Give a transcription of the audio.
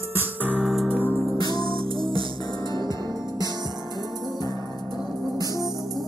(no speech)